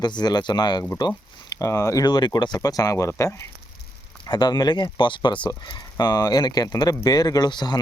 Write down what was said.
ಎಲ್ಲ ಚೆನ್ನಾಗಿ ಆಗ್ಬಿಟ್ಟು ಇಳುವರಿ ಕೂಡ ಸ್ವಲ್ಪ ಚೆನ್ನಾಗಿ ಬರುತ್ತೆ. ಅದಾದಮೇಲೆ ಫಾಸ್ಫರಸ್ಸು ಏನಕ್ಕೆ ಅಂತಂದರೆ ಬೇರುಗಳು ಸಹ.